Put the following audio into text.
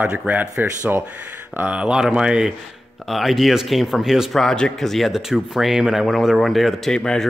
Project Ratfish. So a lot of my ideas came from his project because he had the tube frame, and I went over there one day with a tape measure.